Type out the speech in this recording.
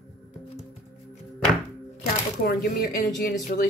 Capricorn, give me your energy in this relationship.